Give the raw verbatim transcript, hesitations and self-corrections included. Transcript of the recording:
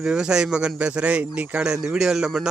விவசாயி மகன் பேசுகிறேன். இன்றைக்கான இந்த வீடியோவில் நம்ம என்ன